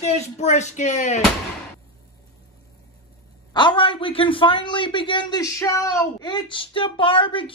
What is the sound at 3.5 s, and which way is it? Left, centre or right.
A man's voice, centre.